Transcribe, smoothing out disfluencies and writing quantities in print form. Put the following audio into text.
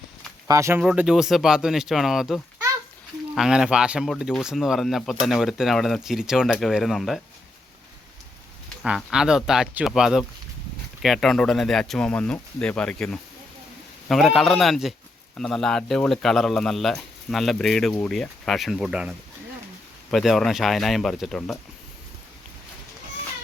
Passion fruit juice പാത്തുവിന് ഇഷ്ടമാണോ പാത്തു? അങ്ങനെ passion fruit juice എന്ന് പറഞ്ഞപ്പോൾ തന്നെ ഒരുത്തൻ അവിടെ നിന്ന് ചിരിച്ചുകൊണ്ടൊക്കെ വരുന്നുണ്ട്. ആ, അതൊത്ത അച്ചു. അപ്പോൾ അത് കേട്ടോണ്ട് ഉടനെ ദേ അച്ചുമ്മ വന്നു, ദേ പറിക്കുന്നു. നമ്മുടെ കളറൊന്ന് കാണിച്ചേ. കണ്ടോ, നല്ല അടിപൊളി കളറുള്ള നല്ല നല്ല ബ്രീഡ് കൂടിയ ഫാഷൻ ഫ്രൂട്ടാണിത്. അപ്പോൾ ഇത് ഒരെണ്ണം ഷായനായും പറിച്ചിട്ടുണ്ട്.